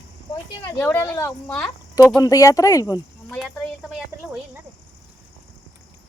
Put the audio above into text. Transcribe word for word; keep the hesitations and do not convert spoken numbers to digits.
एवढ्या ल- मग तोपर्यंत यात्रा येईल पण. मग यात्रा येईल तर मग यात्रेला होईल ना ते.